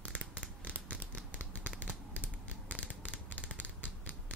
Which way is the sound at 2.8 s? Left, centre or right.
Left.